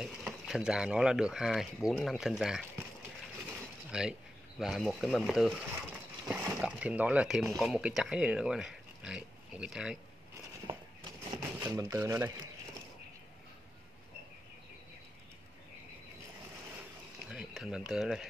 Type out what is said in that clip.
Thân già nó là được 2, 4, 5 thân già. Đấy, và một cái mầm tơ, cộng thêm đó là thêm có một cái trái này nữa các bạn này. Đấy, một cái trái. Thân mầm tơ nó đây. Đấy, thân mầm tơ đây.